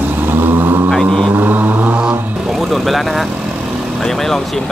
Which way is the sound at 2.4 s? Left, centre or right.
Centre.